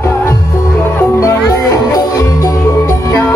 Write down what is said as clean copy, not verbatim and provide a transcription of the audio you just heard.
Melindungi.